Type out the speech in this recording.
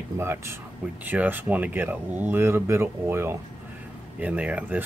Much. We just want to get a little bit of oil in there.